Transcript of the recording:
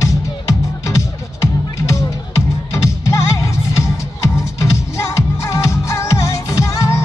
Lights, lights, lights.